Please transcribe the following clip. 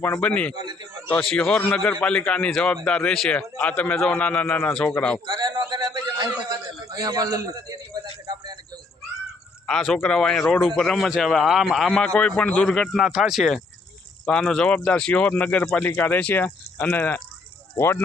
પણ બની તો શિહોર નગરપાલિકાની જવાબદાર રહેશે. આ તમે જો, નાના નાના છોકરાઓ, આ છોકરાઓ અહીંયા રોડ ઉપર રમે છે. હવે આમાં કોઈ પણ દુર્ઘટના થશે તો આનો જવાબદાર શિહોર નગરપાલિકા રહેશે અને વોર્ડ.